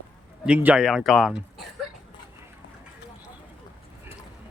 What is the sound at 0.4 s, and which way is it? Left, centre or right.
Speech, centre.